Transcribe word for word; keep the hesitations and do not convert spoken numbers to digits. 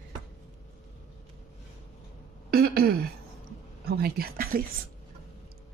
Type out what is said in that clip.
Oh my God, Alice.